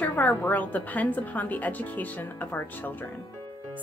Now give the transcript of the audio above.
Of our world depends upon the education of our children.